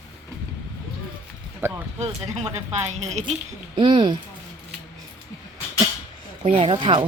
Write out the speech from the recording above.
แต่พอเพิ่นก็ยังบ่ได้ไปเฮ้ย พ่อใหญ่เราเฒ่า